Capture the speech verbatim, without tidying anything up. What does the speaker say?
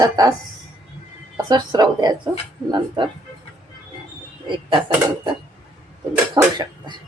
तास असंच राहू द्यायचं. नंतर एक तासानंतर तुम्ही खाऊ शकता.